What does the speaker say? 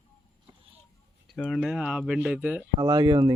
చూడండి, ఆ బెండ్ అయితే అలాగే ఉంది.